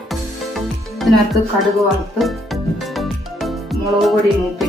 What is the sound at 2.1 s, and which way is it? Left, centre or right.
Music, centre.